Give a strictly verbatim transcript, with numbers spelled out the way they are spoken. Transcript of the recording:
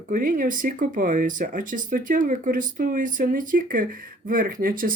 Коріння всі копаються, а чистотіл використовується не тільки верхня частина.